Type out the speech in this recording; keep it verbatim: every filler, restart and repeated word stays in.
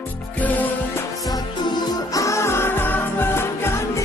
Ke satu arah.